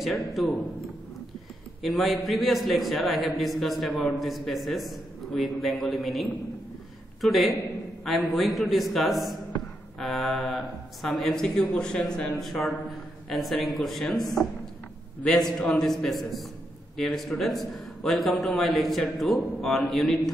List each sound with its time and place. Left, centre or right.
0.0 s a man's voice: centre
1.8 s a man's voice: centre